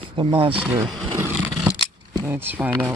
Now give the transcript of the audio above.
The monster. Let's find out.